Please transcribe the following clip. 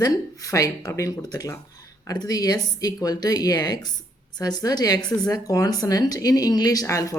Than 5 அப்படின்னு கொடுத்துக்கலாம். அடுத்தது S equal to X such that X is a consonant in English alphabet.